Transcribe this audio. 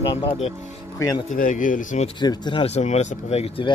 Andra hade skenat iväg liksom mot knuten här, liksom var nästan på väg ut i.